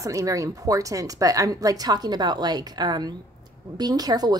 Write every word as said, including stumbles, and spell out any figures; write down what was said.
Something very important, but I'm like talking about like um, being careful with